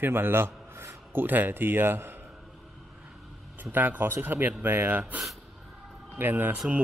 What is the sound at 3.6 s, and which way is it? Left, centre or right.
Speech, right.